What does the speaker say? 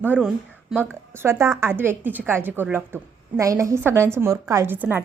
भरून मग स्वतः आद्वैत तिची काळजी करू लागतो. नयनाही सगळ्यांसमोर काळजीचं नाटक.